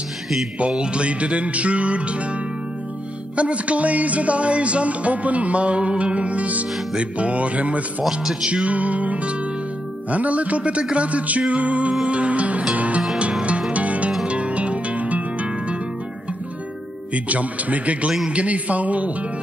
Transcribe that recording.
He boldly did intrude, and with glazed eyes and open mouths, they bore him with fortitude and a little bit of gratitude. He jumped me giggling guinea fowl.